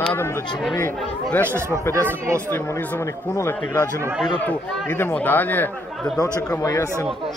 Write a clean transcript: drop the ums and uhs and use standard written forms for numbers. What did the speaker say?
Nadam da ćemo mi, prešli smo 50% imunizovanih punoletnih građana u Pirotu, idemo dalje, da dočekamo jesen.